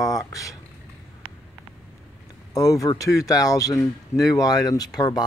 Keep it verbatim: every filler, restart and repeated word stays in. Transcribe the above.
Box. Over two thousand new items per box.